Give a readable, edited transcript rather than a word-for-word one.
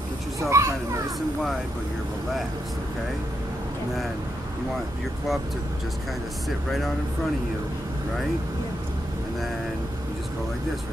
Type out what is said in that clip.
Get yourself kind of nice and wide, but you're relaxed, okay? And then you want your club to just kind of sit right on in front of you, right? Yeah. And then you just go like this.